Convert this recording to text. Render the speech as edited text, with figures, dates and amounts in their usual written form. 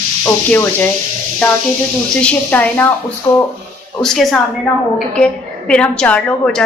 Okay हो जाए, ताकि जो दूसरी शिफ्ट आए ना उसको उसके सामने ना हो, क्योंकि फिर हम चार लोग हो जाते।